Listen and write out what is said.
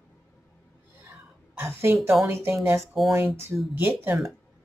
I think the only thing that's going to get them